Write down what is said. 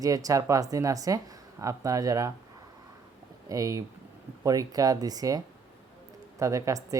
যে 4-5 দিন আছে, আপনারা যারা এই পরীক্ষা দিছে তাদের কাছ থেকে।